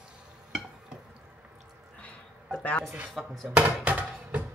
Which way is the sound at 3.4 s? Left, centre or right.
Right.